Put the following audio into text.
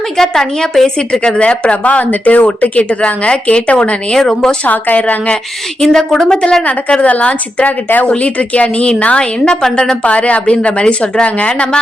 அனாமிகா தனியா பேசிட்டு இருக்கிறத பிரபா வந்துட்டு ஒட்டு கேட்டுடுறாங்க. கேட்ட உடனே ரொம்ப ஷாக் ஆயிடுறாங்க. இந்த குடும்பத்துல நடக்கிறதெல்லாம் சித்ரா கிட்ட சொல்லிட்டு இருக்கியா நீ, நான் என்ன பண்றேன்னு பாரு அப்படின்ற மாதிரி சொல்றாங்க. நம்ம